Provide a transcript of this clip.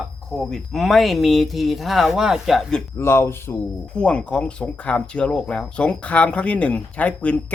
โควิด ไม่มีทีท่าว่าจะหยุดเราสู่ห่วงของสงครามเชื้อโรคแล้ว สงครามครั้งที่หนึ่งใช้ปืน